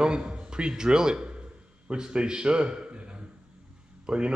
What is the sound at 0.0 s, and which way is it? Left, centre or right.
A man's voice, right.